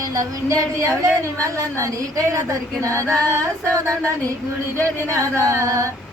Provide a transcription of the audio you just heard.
ఉండేటి అవలేని మల్లన్న నీకైనా దొరికినాదా, సోదండ నీ గుడి చేరినాదా.